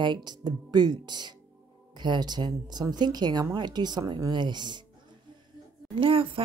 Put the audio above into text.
The boot curtain. So I'm thinking I might do something with this. Now.